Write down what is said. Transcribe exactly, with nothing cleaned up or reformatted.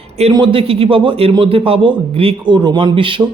এর মধ্যে কি কি পাবো? এর মধ্যে পাবো গ্রিক ও রোমান বিশ্ব।